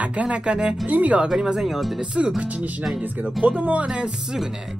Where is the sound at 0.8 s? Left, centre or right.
Right.